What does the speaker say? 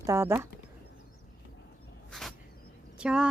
Да? Тягне.